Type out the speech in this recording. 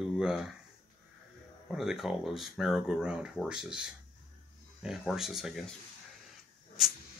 What do they call those merry-go-round horses? Yeah, horses, I guess.